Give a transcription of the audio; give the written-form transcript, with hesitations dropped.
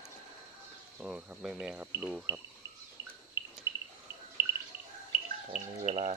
โอ้ครับแม่ๆครับดูครับ ตอนนี้เวลา